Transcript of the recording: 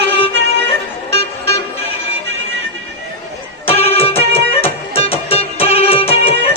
(no speech)